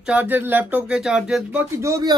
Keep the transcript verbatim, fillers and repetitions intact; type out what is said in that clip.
Charges, laptop के charges, बाकी जो भी।